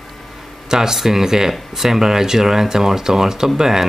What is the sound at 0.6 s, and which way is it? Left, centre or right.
Speech, right.